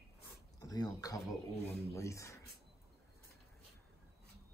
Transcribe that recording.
I think I'll cover all underneath.